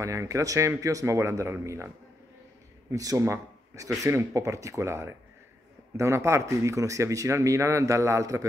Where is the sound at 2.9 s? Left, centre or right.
Right.